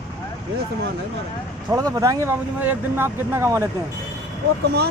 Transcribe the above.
ये सामान है हमारा। थोड़ा सा बताएंगे बाबूजी, मैं एक दिन में आप कितना कमा लेते हैं? वो कमा।